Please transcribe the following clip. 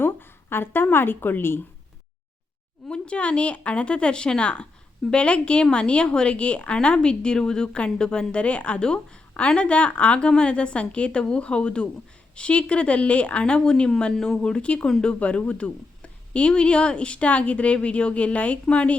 ಅರ್ಥ ಮಾಡಿಕೊಳ್ಳಿ. ಮುಂಜಾನೆ ಹಣದ ದರ್ಶನ. ಬೆಳಗ್ಗೆ ಮನೆಯ ಹೊರಗೆ ಹಣ ಬಿದ್ದಿರುವುದು ಕಂಡುಬಂದರೆ ಅದು ಹಣದ ಆಗಮನದ ಸಂಕೇತವೂ ಹೌದು. ಶೀಘ್ರದಲ್ಲೇ ಹಣವು ನಿಮ್ಮನ್ನು ಹುಡುಕಿಕೊಂಡು ಬರುವುದು. ಈ ವಿಡಿಯೋ ಇಷ್ಟ ಆಗಿದ್ರೆ ವಿಡಿಯೋಗೆ ಲೈಕ್ ಮಾಡಿ.